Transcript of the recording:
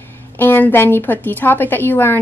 And then you put the topic that you learned.